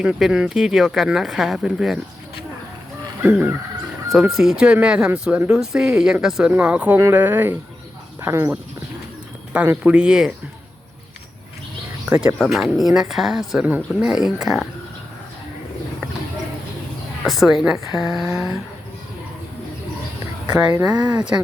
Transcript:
เป็นที่เดียวกันนะคะเพื่อนๆ สมศรีช่วยแม่ทำสวนดูสิยังกระสวนหงอคงเลย พังหมด ปังปุริเย่ ก็จะประมาณนี้นะคะสวนของคุณแม่เองค่ะ สวยนะคะ ใครนะช่าง